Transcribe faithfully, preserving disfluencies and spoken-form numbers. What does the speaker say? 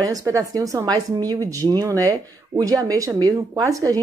Os pedacinhos são mais miudinhos, né? O de ameixa mesmo, quase que a gente